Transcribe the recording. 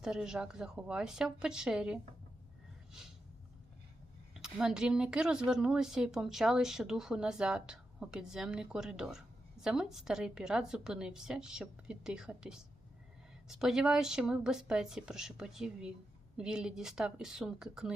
Старий Жак заховався в печері. Мандрівники розвернулися і помчали щодуху назад, у підземний коридор. За мить старий пірат зупинився, щоб віддихатись. "Сподіваюся, що ми в безпеці", – прошепотів він. Віллі дістав із сумки книгу.